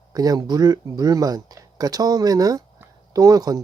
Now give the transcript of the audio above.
그냥 물만, 그러니까 처음에는 똥을